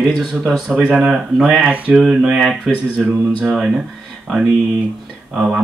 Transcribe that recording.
धेरै जसो त सबैजना नयाँ एक्टर, नयाँ एक्ट्रेसेसहरू हुनुहुन्छ, होइन? अनि।